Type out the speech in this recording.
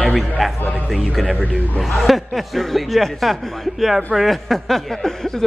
Every athletic thing you can ever do, but certainly jiu-jitsu and fighting. Yeah, pretty. Yeah. There's